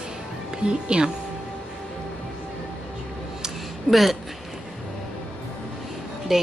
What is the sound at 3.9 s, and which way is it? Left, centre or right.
Speech, centre.